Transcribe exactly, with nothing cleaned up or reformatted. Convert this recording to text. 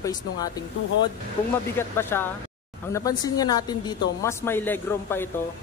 Space ng ating tuhod, kung mabigat ba siya. Ang napansin nga natin dito, mas may legroom pa ito.